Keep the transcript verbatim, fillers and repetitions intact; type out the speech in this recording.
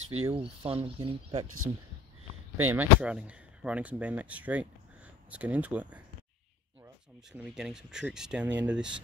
This video we'll finally getting back to some B M X riding, riding some B M X street. Let's get into it. Alright, so I'm just gonna be getting some tricks down the end of this.